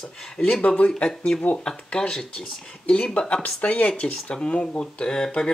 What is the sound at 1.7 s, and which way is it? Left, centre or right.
Speech, centre.